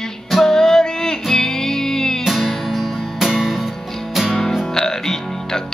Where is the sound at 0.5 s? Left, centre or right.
Centre.